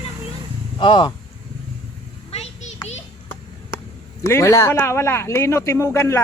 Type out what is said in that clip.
Oh. May TV? Lino, Wala. Wala. Lino Timugan lang.